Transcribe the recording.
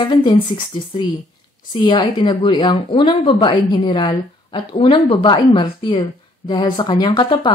1763. Siya ay tinaguriang unang babaeng general at unang babaeng martir dahil sa kanyang katapatan.